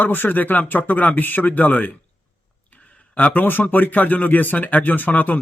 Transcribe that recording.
সর্বশেষ দেখলাম চট্টগ্রাম বিশ্ববিদ্যালয়ে প্রমোশন পরীক্ষার জন্য গিয়েছেন একজন সনাতন।